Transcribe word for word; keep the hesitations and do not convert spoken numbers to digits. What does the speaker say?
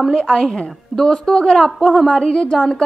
मामले आए हैं। दोस्तों, अगर आपको हमारी ये जानकारी।